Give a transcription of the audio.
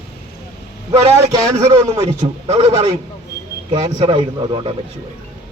ഇപ്പൊ ഒരാൾ ക്യാൻസർ കൊണ്ട് മരിച്ചു, നമ്മൾ പറയും ക്യാൻസർ ആയിരുന്നു അതുകൊണ്ടാണ് മരിച്ചു പോയത്.